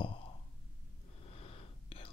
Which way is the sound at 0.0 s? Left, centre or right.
Left.